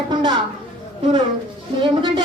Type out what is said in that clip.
కాకుండా మీరు ఎందుకంటే.